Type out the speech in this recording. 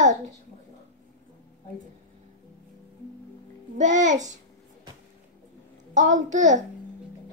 Çıkmak yok. Haydi. 5, 6.